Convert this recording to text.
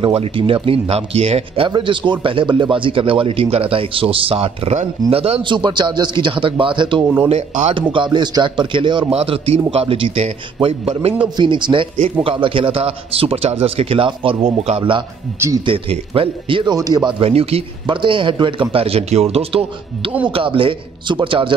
वाली टीम ने अपनी नाम किए हैं। एवरेज स्कोर पहले बल्लेबाजी करने वाली टीम का रहता है 160 run. Northern super chargers की जहां तक बात है तो उन्होंने 8 मुकाबले इस ट्रैक पर खेले और मात्र 3 मुकाबले जीते हैं। वहीं बर्मिंघम फीनिक्स ने एक मुकाबला खेला था सुपर चार्जर्स के खिलाफ और वो मुकाबला जीते थे। वेल, ये तो होती है बात वेन्यू की। बढ़ते हैं head to head comparison की ओर। दोस्तों, 2 मुकाबले सुपर चार्जर्स